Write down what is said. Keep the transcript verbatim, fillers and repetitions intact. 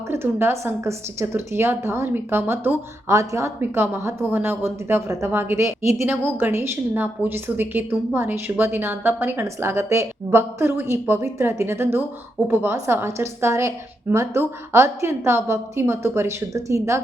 ವಕ್ರತುಂಡ ಸಂಕಷ್ಟಿ ಚತುರ್ಥಿಯ ಧಾರ್ಮಿಕ ಮತ್ತು ಆಧ್ಯಾತ್ಮಿಕ ಮಹತ್ವವನ್ನು ಹೊಂದಿದ ವ್ರತವಾಗಿದೆ. ಈ ದಿನವು ಗಣೇಶನನ್ನ ಪೂಜಿಸುವುದಕ್ಕೆ ತುಂಬಾನೇ ಶುಭ ದಿನ ಅಂತ ಪರಿಗಣಿಸಲಾಗತ್ತೆ. ಭಕ್ತರು ಈ ಪವಿತ್ರ ದಿನದಂದು ಉಪವಾಸ ಆಚರಿಸ್ತಾರೆ ಮತ್ತು ಅತ್ಯಂತ ಭಕ್ತಿ ಮತ್ತು ಪರಿಶುದ್ಧತೆಯಿಂದ.